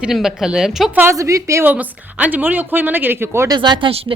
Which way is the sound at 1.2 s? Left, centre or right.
Right.